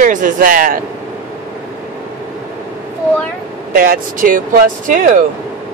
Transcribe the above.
Is that? 4. That's 2 plus 2.